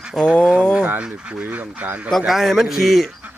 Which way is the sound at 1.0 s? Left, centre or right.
Right.